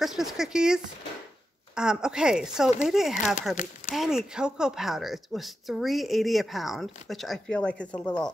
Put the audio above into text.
Christmas cookies. Okay, so they didn't have hardly any cocoa powder. It was $3.80 a pound, which I feel like is a little